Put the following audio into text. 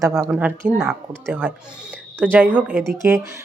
ভাবনা আর কি না করতে হয়। তো যাই হোক, এদিকে।